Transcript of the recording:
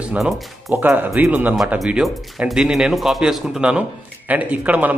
చేస్తున్నాను. ఒక రీల్ ఉందన్నమాట వీడియో, అండ్ దీన్ని నేను కాపీ చేసుకుంటున్నాను. అండ్ ఇక్కడ మనం